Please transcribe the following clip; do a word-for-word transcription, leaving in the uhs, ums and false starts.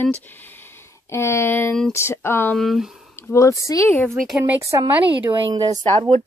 And um, we'll see if we can make some money doing this. That would